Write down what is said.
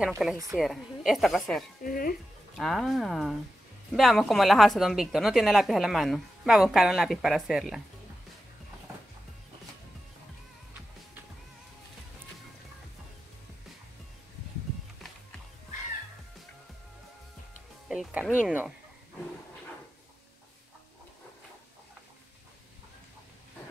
Dijeron que las hiciera. Esta va a ser. Ah. Veamos cómo las hace don Víctor. No tiene lápiz a la mano. Va a buscar un lápiz para hacerla. El camino.